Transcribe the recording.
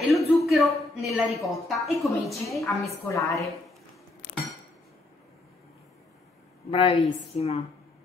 E lo zucchero nella ricotta e cominci a mescolare. Bravissima.